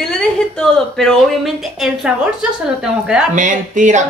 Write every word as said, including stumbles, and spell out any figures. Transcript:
Yo le dejé todo, pero obviamente el sabor yo se lo tengo que dar. Mentira.